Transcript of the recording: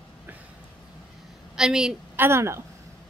I mean, I don't know.